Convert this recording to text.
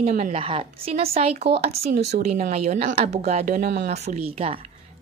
Naman lahat. Sina Saiko at sinusuri na ngayon ang abogado ng mga Fuliga.